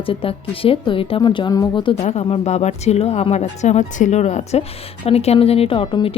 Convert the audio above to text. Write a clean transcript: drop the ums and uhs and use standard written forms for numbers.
দাগ কিসে? তো এটা আমার জন্মগত দাগ, আমার বাবার ছিল, আমার আছে, আমার ছেলেরও আছে। মানে কেন জানি এটা অটোমেটিক।